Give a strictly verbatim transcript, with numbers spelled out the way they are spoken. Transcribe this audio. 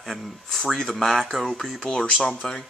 And free the Mako people or something.